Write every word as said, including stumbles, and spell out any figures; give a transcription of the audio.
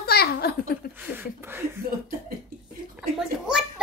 노다리.